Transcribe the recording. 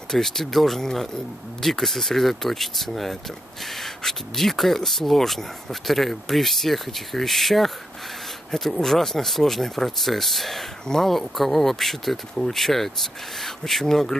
То есть ты должен дико сосредоточиться на этом, что дико сложно. Повторяю, при всех этих вещах это ужасно сложный процесс. Мало у кого вообще-то это получается. Очень много